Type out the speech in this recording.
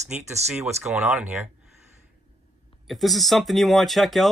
It's neat to see what's going on in here. If this is something you want to check out,